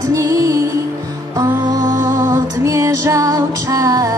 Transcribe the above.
Dni odmierzał czas.